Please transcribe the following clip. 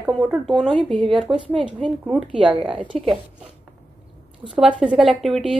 Psychomotor दोनों ही behaviour को इसमें जो है इंक्लूड किया गया है, ठीक है। उसके बाद फिजिकल एक्टिविटी।